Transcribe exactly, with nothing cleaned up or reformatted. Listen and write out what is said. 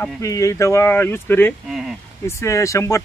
आप भी यही दवा यूज करें, इससे शंभर।